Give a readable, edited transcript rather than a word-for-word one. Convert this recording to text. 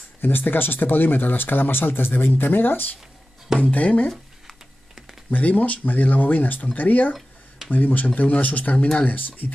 En este caso este polímetro, la escala más alta es de 20 megas, 20 M. Medimos, medir la bobina es tontería, medimos entre uno de sus terminales y